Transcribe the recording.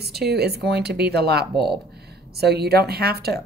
To is going to be the light bulb. So you don't have to